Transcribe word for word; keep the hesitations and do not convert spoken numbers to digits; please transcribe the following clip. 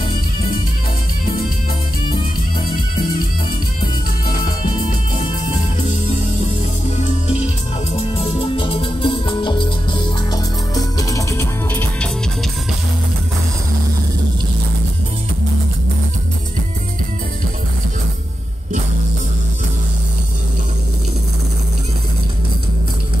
(no speech)